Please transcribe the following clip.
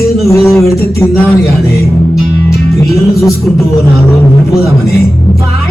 నువ్వేదో పెడితే తిందామని కాదే, పిల్లల్ని చూసుకుంటూ 4 రోజులు ఉండిపోదామని. వాళ్ళ.